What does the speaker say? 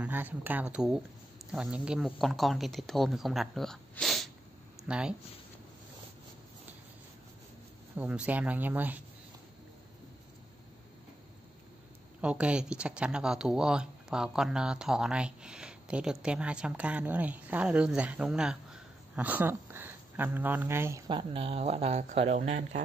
200k vào thú. Còn những cái mục con con kia thì thôi mình không đặt nữa. Đấy. Cùng xem nào anh em ơi. Ok thì chắc chắn là vào thú rồi. Vào con thỏ này. Thế được thêm 200k nữa này. Khá là đơn giản đúng không nào? Ăn ngon ngay. Bạn gọi là khởi đầu nan khá.